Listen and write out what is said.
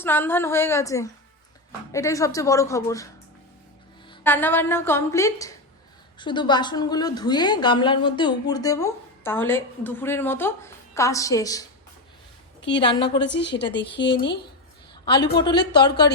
স্নান ধান হয়ে গেছে, এটাই সবচেয়ে বড় খবর। রান্না বান্না কমপ্লিট, শুধু বাসনগুলো ধুয়ে গামলার মধ্যে উপর দেব, তাহলে দুপুরের মতো কাজ শেষ। কি রান্না করেছি সেটা দেখিয়ে নিই। আলু পটলের তরকারি।